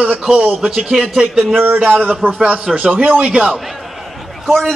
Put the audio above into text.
Of the cold, but you can't take the nerd out of the professor. So here we go. According to